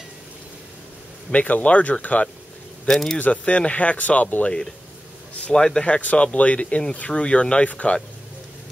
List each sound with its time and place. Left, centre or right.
1.3 s speech: left
2.9 s speech: centre
3.2 s speech: left
5.5 s speech: centre
5.9 s speech: left